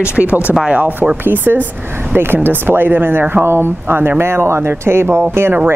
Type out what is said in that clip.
People to buy all four pieces. They can display them in their home, on their mantle, on their table, in a